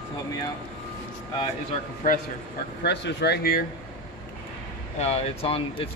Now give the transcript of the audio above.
To help me out is our compressor. Our compressor is right here. It's